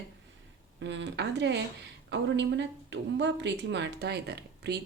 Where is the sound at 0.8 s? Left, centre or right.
Right.